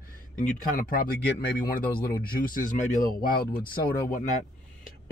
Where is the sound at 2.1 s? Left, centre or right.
Left.